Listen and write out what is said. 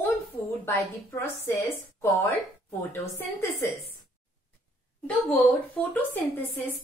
Own food by the process called photosynthesis. The word photosynthesis